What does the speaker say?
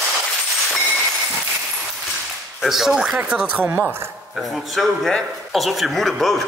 Het is zo gek dat het gewoon mag. Het voelt zo gek, alsof je moeder boos